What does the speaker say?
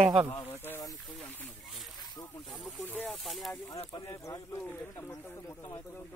అమ్ముకుంటే పని.